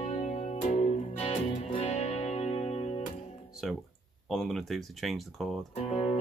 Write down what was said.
So all I'm going to do to change the chord.